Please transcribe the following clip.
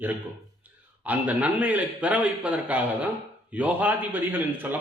இருக்கும். அந்த நன்மைகளை பெற வைப்பதற்காக தான் யோகாதிபதிகள் என்று சொல்ல.